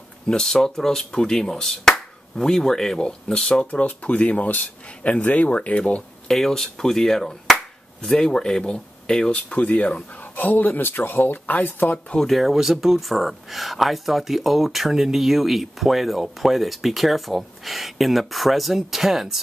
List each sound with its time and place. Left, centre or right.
0.3 s speech: centre; by 6.0 s left
6.2 s speech: centre
9.6 s speech: left
10.3 s speech: left
12.3 s speech: centre